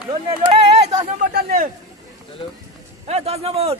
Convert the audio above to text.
Loan নে, 10 নম্বরটা নে। 10 নম্বর।